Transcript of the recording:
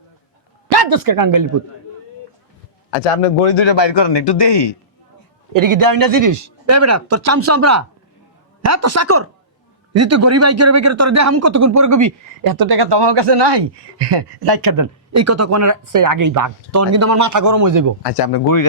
কাজ দোষকে কাঙ্গালি পুত। আচ্ছা, আপনি গড়ি দুইটা বাইর করেন, একটু দেখি। এটা কি দেয় না জিনিস? এ বেটা, তোর চামচা আমরা, হ্যাঁ, তোর চাকর। যদি তুই গরিব আই করে বেকার তোর দেহাম কতক্ষণ পরে কবি এত টাকা তো আমার কাছে নাই, রাখা দেন। এই কথা কোন সে আগেই বাঘ, তখন কিন্তু আমার মাথা গরম হয়ে যাবো। আচ্ছা, আপনি গড়িটা।